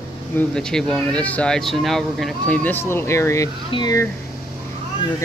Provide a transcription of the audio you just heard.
Move the table onto this side. So now we're going to clean this little area here. And we're